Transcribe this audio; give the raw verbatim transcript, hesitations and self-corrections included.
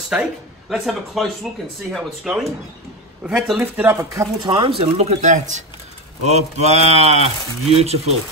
Steak. Let's have a close look and see how it's going. We've had to lift it up a couple times and look at that. Opa, beautiful.